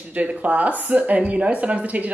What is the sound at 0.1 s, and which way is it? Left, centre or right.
A woman's voice, right.